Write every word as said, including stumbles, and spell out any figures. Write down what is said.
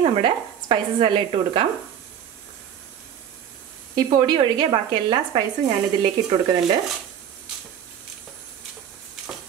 നമ്മുടെ സ്പൈസസ് എല്ലാം ഇട്ട് കൊടുക്കാം. ഈ പൊടി ഒഴികെ ബാക്കി എല്ലാ സ്പൈസും ഞാനിതിലേക്ക് ഇട്ട് കൊടുക്കുന്നുണ്ട്.